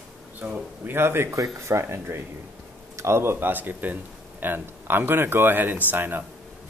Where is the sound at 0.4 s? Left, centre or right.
Right.